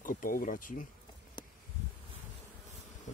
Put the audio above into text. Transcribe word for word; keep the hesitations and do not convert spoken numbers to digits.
Poobratím.